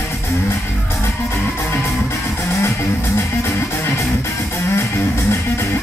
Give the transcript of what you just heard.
(no speech)